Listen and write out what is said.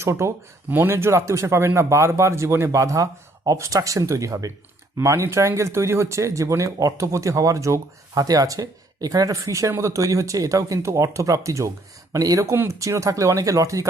ছোট, মনের জোর আত্মবিশ্বাস পাবেন না, বারবার জীবনে বাধা, অবস্ট্রাকশন তৈরি হবে। মানি ট্রায়াঙ্গেল তৈরি হচ্ছে, জীবনে অর্থপতি হওয়ার যোগ হাতে আছে। এখানে একটা ফিশের মতো তৈরি হচ্ছে, এটাও কিন্তু অর্থপ্রাপ্তি যোগ। মানে এরকম চিহ্ন থাকলে অনেকে লটারি।